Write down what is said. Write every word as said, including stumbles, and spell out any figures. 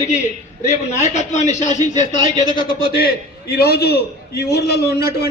రేపు నాయకత్వాన్ని శాసించే స్థాయికి ఎదగకపోతే ఈరోజు ఈ ఊర్లలో ఉన్నటువంటి.